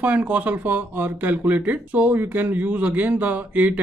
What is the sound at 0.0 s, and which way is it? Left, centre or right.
Speech, right.